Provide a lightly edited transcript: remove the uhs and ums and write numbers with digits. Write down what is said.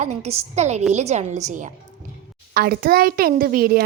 നിങ്ങൾക്ക് ഇഷ്ടമുള്ള രീതിയിൽ ജേർണൽ ചെയ്യാം. അടുത്തതായിട്ട് എന്ത് വീഡിയോ?